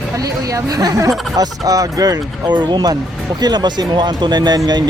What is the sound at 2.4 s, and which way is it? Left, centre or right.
Speech, right.